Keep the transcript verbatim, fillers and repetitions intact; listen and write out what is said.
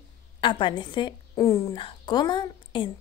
Aparece una coma en